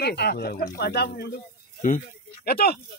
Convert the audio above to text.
Eto.